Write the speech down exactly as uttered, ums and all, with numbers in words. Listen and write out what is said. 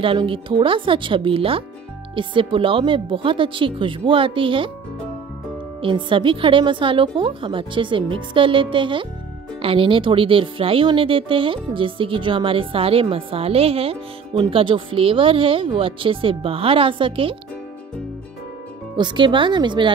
डालूंगी थोड़ा सा छबीला, इससे पुलाव में बहुत अच्छी खुशबू आती है। इन सभी खड़े मसालों को हम अच्छे से मिक्स कर लेते हैं एंड इन्हें थोड़ी देर फ्राई होने देते हैं, जिससे कि जो हमारे सारे मसाले हैं उनका जो फ्लेवर है वो अच्छे से बाहर आ सके। उसके बाद हम इसमें।